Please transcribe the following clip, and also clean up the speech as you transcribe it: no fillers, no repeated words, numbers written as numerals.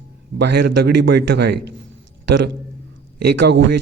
बाहेर दगडी बैठक आहे. तर एका गुहेच्या.